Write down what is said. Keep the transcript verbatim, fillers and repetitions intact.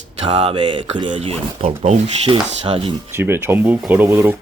다음에 그려진 버로시의 사진 집에 전부 걸어보도록.